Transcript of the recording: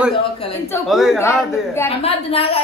Oo kale. Inta Oday, haa dee. Xamaada naaga.